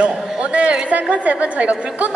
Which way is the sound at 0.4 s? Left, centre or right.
Right.